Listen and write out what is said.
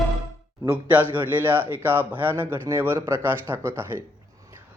नुकत्याच घडलेल्या एका भयानक घटनेवर प्रकाश टाकत आहे.